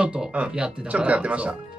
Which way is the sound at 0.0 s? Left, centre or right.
Right.